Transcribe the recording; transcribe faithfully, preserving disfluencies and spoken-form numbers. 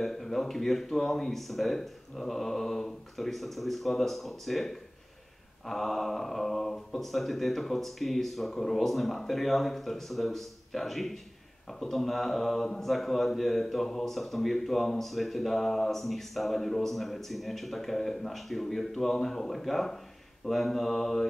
Veľký virtuálny svet, ktorý sa celý skladá z kociek a v podstate tieto kocky sú ako rôzne materiály, ktoré sa dajú sťažiť a potom na, na základe toho sa v tom virtuálnom svete dá z nich stavať rôzne veci, niečo také na štýl virtuálneho lega, len.